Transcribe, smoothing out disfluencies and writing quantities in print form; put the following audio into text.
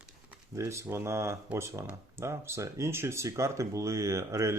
Десь вона, ось вона. Да? Все. Інші всі карти були реалізовані.